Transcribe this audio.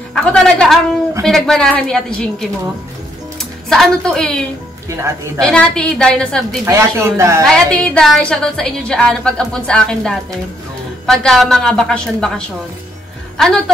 Ako talaga ang pinagmanahan ni Ate Jinky mo. Sa ano to eh? Kina Ate Iday. Kay Ate Iday na subdivision. Hi, Ate Iday. Hi, Ate Iday. Shoutout sa inyo dyan. Pag-ampon sa akin dati. Pagka mga bakasyon-bakasyon. Ano to?